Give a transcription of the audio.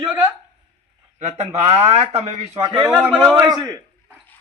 ગયો કે? રતનભાઈ, તમે વિશ્વાસ કરો ખેલ જ બધા હોય છે.